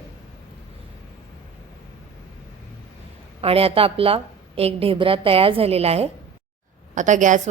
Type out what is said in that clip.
आणि आता आपला एक ढेबरा तयार झालेला आहे. आता गॅस.